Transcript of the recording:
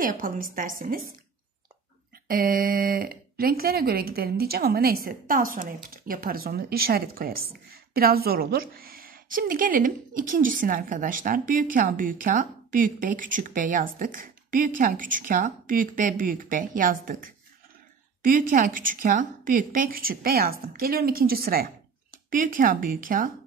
Yapalım isterseniz. Renklere göre gidelim diyeceğim ama neyse, daha sonra yaparız onu, işaret koyarız. Biraz zor olur. Şimdi gelelim ikincisine arkadaşlar. Büyük A büyük A büyük B küçük B yazdık. Büyük A küçük A büyük B büyük B yazdık. Büyük A küçük A büyük B küçük B yazdım. Geliyorum ikinci sıraya. Büyük A büyük A.